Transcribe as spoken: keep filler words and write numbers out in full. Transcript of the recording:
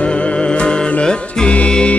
Eternity.